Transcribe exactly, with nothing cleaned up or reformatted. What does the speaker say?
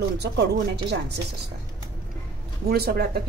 लोणचं कडू होण्याचे चान्सेस असतात. गूळ सगळं आता.